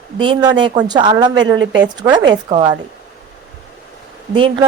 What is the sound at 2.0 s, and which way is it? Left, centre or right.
Speech, centre.